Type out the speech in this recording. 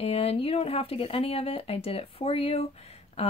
And you don't have to get any of it. I did it for you.